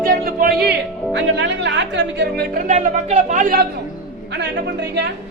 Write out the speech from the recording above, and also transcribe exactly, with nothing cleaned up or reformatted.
இங்க இருந்து போய் அங்க நிலங்களை ஆக்கிரமிக்கிறவங்க கிட்ட இருந்து அந்த மக்களை பாதுகாக்கணும். ஆனா என்ன பண்றீங்க?